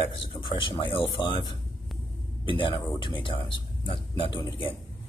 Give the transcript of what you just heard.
Because of compression, my L5, been down that road too many times. Not doing it again.